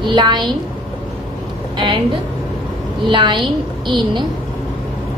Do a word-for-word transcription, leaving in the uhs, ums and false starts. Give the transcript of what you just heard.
Line and line in.